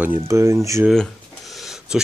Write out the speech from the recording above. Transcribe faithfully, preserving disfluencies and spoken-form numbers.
Nie będzie. Coś.